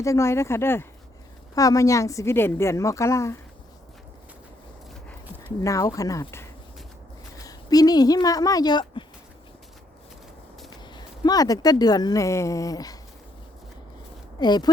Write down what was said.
จักหน่อยเด้อค่ะเด้อ พามาย่างสวีเดนเดือนมกรา หนาวขนาด ปีนี้หิมะมาเยอะ มาตั้งแต่เดือนพ